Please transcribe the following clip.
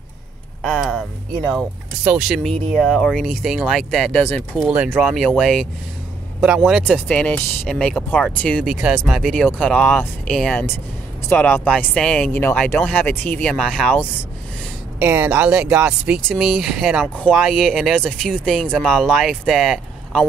You know, social media or anything like that doesn't pull and draw me away. But I wanted to finish and make a part two because my video cut off, and start off by saying, you know, I don't have a TV in my house, and I let God speak to me, and I'm quiet. And there's a few things in my life that I